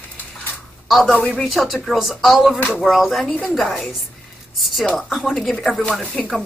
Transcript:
Although we reach out to girls all over the world and even guys, still, I want to give everyone a Pinkum